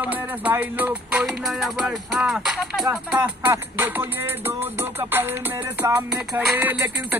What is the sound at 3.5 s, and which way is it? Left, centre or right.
Music, right.